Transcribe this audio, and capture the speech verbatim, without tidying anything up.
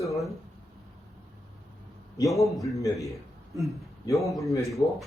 영원불멸이에요. 음. 영원불멸이고.